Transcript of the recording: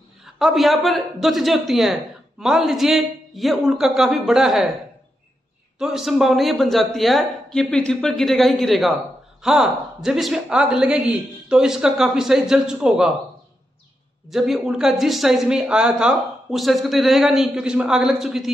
अब यहाँ पर दो चीजें होती हैं। मान लीजिए ये उल्का काफी बड़ा है तो संभावना ये बन जाती है कि पृथ्वी पर गिरेगा ही गिरेगा। हाँ, जब इसमें आग लगेगी तो इसका काफी साइज जल चुका होगा। जब ये उल्का जिस साइज में आया था उस साइज का तो रहेगा नहीं, क्योंकि इसमें आग लग चुकी थी।